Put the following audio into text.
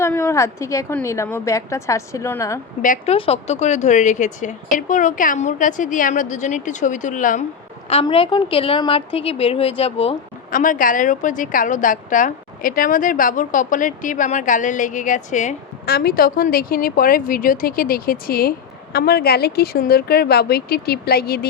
আমি ওর হাত থেকে এখন নিলাম, ও ব্যাগটা ছাড়ছিল না, ব্যাগটাও শক্ত করে ধরে রেখেছে। এরপর ওকে আম্মুর কাছে দিয়ে আমরা দুজনে একটু ছবি তুললাম। আমরা এখন কেল্লার মাঠ থেকে বের হয়ে যাব। আমার গালের ওপর যে কালো দাগটা, এটা আমাদের বাবুর কপালের টিপ আমার গালে লেগে গেছে। আমি তখন দেখিনি, পরে ভিডিও থেকে দেখেছি। আমার গালে কি সুন্দর করে বাবু একটি টিপ লাগিয়ে।